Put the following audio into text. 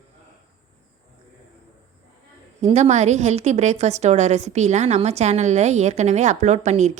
இந்த மாதிரி ஹெல்த்தி பிரேக்ஃபாஸ்ட்டோட ரெசிபிலாம் நம்ம சேனலில் ஏற்கனவே அப்லோட் பண்ணியிருக்கேன்.